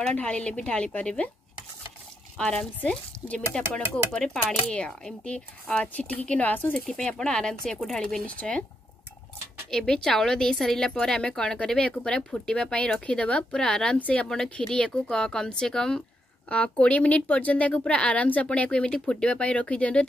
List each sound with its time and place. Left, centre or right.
0.1 s speech: left
2.3 s a woman's voice: centre; by 6.8 s left
6.9 s a woman's voice: centre
8.4 s speech: left
9.7 s a woman's voice: centre
13.6 s a woman's voice: centre
13.9 s speech: left
14.3 s a woman's voice: centre
16.4 s speech: left